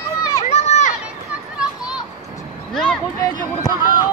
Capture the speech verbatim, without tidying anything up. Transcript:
우영아 골대 쪽으로 골대로.